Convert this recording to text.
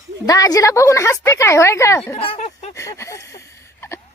दाजीला बघून हसते काय होय ग?